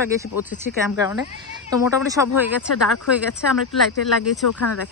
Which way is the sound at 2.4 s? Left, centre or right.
Left.